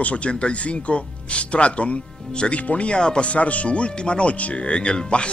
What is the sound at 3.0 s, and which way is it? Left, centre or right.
Speech, left.